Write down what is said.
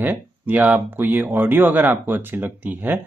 है या आपको ये ऑडियो अगर आपको अच्छी लगती है।